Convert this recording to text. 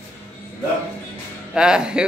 Да.